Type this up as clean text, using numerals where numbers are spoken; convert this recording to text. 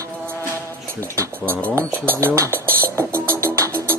Чуть-чуть погромче сделаем.